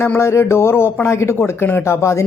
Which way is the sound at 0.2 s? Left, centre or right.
Left.